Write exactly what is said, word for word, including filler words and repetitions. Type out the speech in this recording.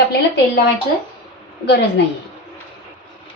आपल्याला तेल लावायचं गरज नाही.